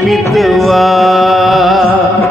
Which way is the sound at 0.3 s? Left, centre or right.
Centre.